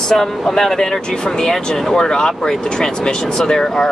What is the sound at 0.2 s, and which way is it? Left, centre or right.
Speech, centre.